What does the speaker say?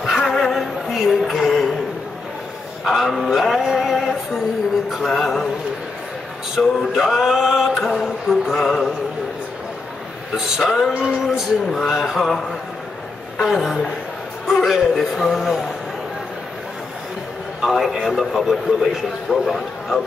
Happy again. I'm laughing in a cloud so dark up above. The sun's in my heart and I'm ready for love. I am the public relations robot of